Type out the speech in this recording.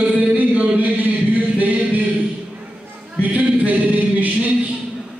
Gözlerinin gördüğü gibi büyük değildir. Bütün fethedilmişlik.